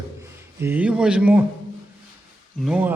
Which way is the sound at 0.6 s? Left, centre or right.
Centre.